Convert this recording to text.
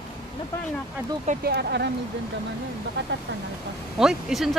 Napanak, adu pay ti ar-aramiden da manen. Baka tatta nalpas. Oy, isun.